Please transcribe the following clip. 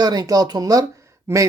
Renkli atomlar meydana.